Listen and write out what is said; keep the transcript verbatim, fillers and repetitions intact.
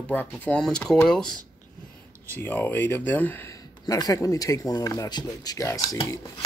Brock Performance coils. See all eight of them. Matter of fact, let me take one of them out and let you guys see it.